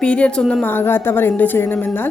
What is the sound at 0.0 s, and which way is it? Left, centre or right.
Speech, centre.